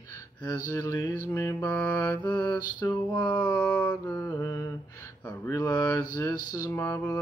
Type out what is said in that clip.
As he leads me by the still water, I realize this is my